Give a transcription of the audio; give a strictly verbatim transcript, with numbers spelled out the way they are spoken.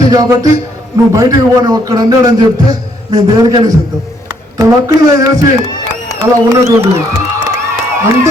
కాబట్టి నువ్వు బయటికి పోని ఒక్కడు అన్నాడని చెప్తే మేము దేనికైనా సిద్ధం. తను ఒక్కడి తెలిసి అలా ఉన్నటువంటి వ్యక్తి. అంత.